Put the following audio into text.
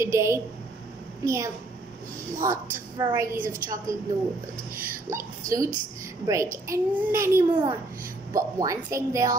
Today, we have lots of varieties of chocolate in the world, like flutes, break, and many more. But one thing they all